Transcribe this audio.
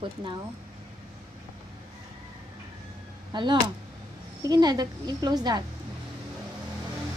Put now. Hello. Sige na, you close that.